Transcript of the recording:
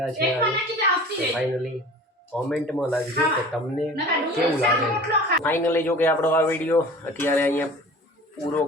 છે. ફાઇનલી કોમેન્ટમાં લખજો કે તમને કેવું લાગે. ફાઇનલી જો કે આપણો આ વિડીયો અત્યારે અહીંયા પૂરો.